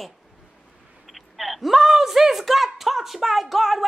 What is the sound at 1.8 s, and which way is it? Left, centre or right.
Speech, centre.